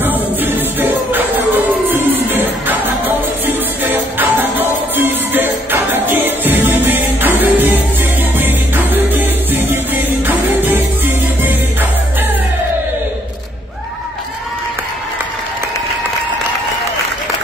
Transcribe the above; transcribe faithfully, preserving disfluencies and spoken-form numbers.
Two step, two step, two step, two step. Get jiggy with it, get jiggy with it, get jiggy with it, get jiggy with it.